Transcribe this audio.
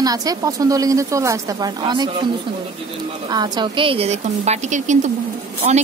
আছে, পছন্দ হলে কিন্তু চলে আসতে পারেন, অনেক সুন্দর সুন্দর। আচ্ছা ওকে, এই যে দেখুন বাটিকের কিন্তু অনেক।